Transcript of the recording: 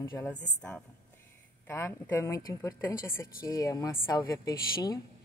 Onde elas estavam, tá? Então é muito importante, essa aqui é uma sálvia peixinho.